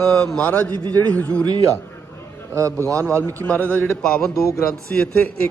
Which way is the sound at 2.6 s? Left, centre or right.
Right.